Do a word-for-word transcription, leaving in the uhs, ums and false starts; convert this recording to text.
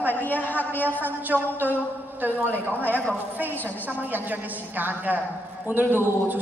為呢一刻呢一分鐘對對我嚟講係一個非常深刻印象嘅時間嘅。 오늘도.